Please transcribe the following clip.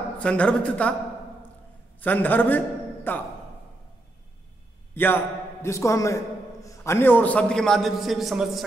संदर्भितता, संदर्भता, या जिसको हम अन्य और शब्द के माध्यम से भी समझ।